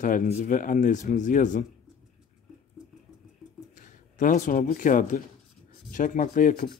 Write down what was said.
Tarihinizi ve anne isminizi yazın. Daha sonra bu kağıdı çakmakla yakıp